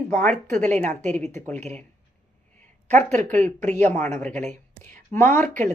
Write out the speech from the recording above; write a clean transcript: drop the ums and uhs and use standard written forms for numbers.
வாழ்த்துதலை நான் தெரிவித்துக் கொள்கிறேன். கர்த்தருக்குள் பிரியமானவர்களே, மார்க்.